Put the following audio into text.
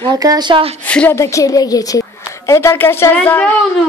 Arkadaşlar sıradaki ele geçelim. Evet arkadaşlar. Ben de onu.